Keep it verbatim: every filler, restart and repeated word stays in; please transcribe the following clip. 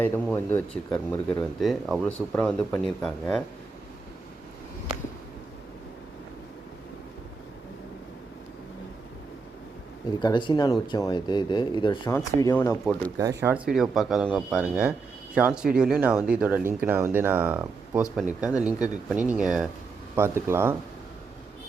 இதுவும் வந்து வச்சுருக்கார் முருகர் வந்து அவ்வளோ சூப்பராக வந்து பண்ணியிருக்காங்க. இது கடைசி நாள் உற்சவம். இது இது இதோட ஷார்ட்ஸ் வீடியோவும் நான் போட்டிருக்கேன். ஷார்ட்ஸ் வீடியோ பார்க்காதவங்க பாருங்கள். ஷார்ட்ஸ் வீடியோலையும் நான் வந்து இதோட லிங்க் நான் வந்து நான் போஸ்ட் பண்ணியிருக்கேன். அந்த லிங்க்கை கிளிக் பண்ணி நீங்கள் பார்த்துக்கலாம்.